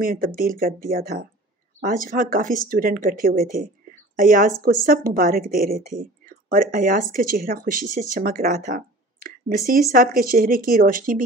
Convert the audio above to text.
में तब्दील कर दिया था। आज वहाँ काफ़ी स्टूडेंट इकट्ठे हुए थे। अयाज़ को सब मुबारक दे रहे थे और अयाज़ का चेहरा खुशी से चमक रहा था। नसीर साहब के चेहरे की रोशनी भी।